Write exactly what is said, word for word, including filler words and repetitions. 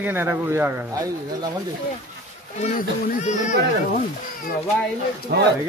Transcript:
उन्नाइस उन्नाइस।